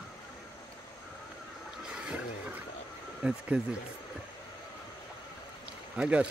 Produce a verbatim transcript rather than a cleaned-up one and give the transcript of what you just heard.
It's 'cause it's... I got